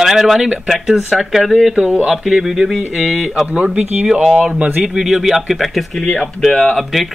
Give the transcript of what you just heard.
मेहरबानी practice start कर दे, तो आपके लिए वीडियो भी अपलोड भी की हुई और मजीद वीडियो भी आपके प्रैक्टिस के लिए अपडेट।